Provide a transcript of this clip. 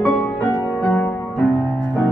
(no speech)